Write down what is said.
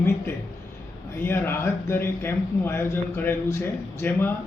નિમિત્તે અહીંયા રાહત દરે કેમ્પનું આયોજન કરેલું છે, જેમાં.